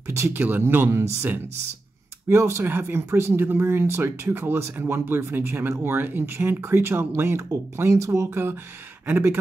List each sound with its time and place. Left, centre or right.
0.0 s speech: right